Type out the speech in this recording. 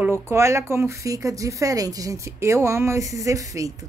Colocou, olha como fica diferente, gente. Eu amo esses efeitos.